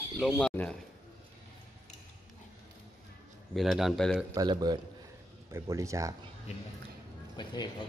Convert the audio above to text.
ลงมาเนี่ย บินลาดันไประเบิด ไปบริจาค เห็นไหมประเทศเขา